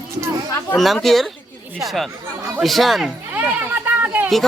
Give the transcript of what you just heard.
এর নাম কি এর? ঈশান। ঈশান। কি?